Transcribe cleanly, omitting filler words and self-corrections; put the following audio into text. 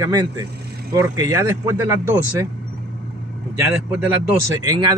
Porque ya después de las 12, en